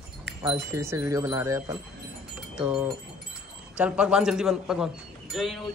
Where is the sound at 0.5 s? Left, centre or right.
Centre.